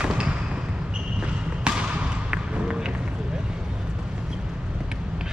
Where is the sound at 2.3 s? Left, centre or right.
Centre.